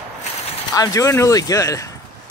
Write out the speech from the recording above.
I'm doing really good.